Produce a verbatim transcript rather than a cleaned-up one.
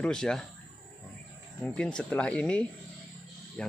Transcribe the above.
Terus ya. Mungkin setelah ini yang